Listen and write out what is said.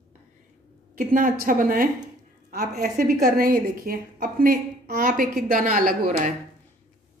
कितना अच्छा बना है। आप ऐसे भी कर रहे हैं, ये देखिए अपने आप एक एक दाना अलग हो रहा है।